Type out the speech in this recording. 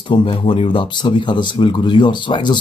तो मैं हूं अनिरुद्ध, आप सभी का the civil गुरुजी और स्वैग।